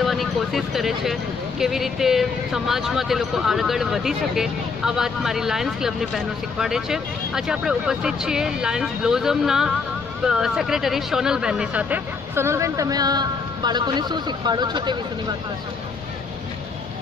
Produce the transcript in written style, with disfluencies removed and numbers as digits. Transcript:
કરવાની કોશિશ કરે છે, કેવી રીતે સમાજમાં તે લોકો આગળ વધી શકે, આ વાત મારી લાયન્સ ક્લબની બહેનો શીખવાડે છે. આજે આપણે ઉપસ્થિત છીએ લાયન્સ બ્લોઝમના સેક્રેટરી સોનલબેનની સાથે. સોનલબેન, તમે આ બાળકોને શું શીખવાડો છો તે વિશેની વાત કરશો?